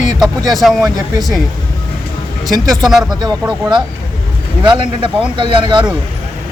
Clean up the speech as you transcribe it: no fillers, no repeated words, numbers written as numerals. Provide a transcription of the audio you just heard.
ఈ తప్పు చేశాము అని చెప్పేసి చింతిస్తున్నారు ప్రతి ఒక్కరు కూడా. ఈవేళ ఏంటంటే పవన్ కళ్యాణ్ గారు